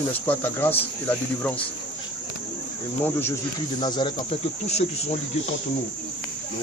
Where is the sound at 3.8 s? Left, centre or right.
Centre.